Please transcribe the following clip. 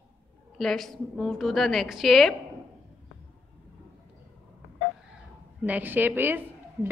Let's move to the next shape. Next shape is